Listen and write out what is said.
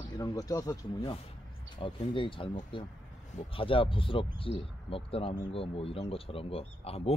이런 거 쪄서 주면요, 굉장히 잘 먹고요. 뭐 과자 부스럭지 먹다 남은 거 뭐 이런 거 저런 거, 못.